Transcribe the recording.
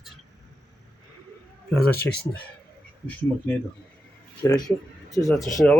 Biraz daha çeksin de. Güçlü makineye de. Gerek yok. Bitti zaten şimdi.